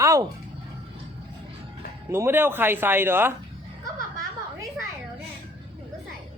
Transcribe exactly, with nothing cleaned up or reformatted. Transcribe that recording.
เอ้า หนูไม่ได้เอาไข่ใส่เหรอ ก็ป๊าป๊าบอกให้ใส่แล้วไงหนูก็ใส่